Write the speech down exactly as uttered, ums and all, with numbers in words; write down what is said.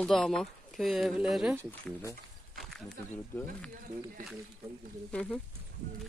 Oldu ama köy evleri. Çek şöyle. Mesela şöyle dön. Böyle çekerek yukarı çekerek. Hı hı.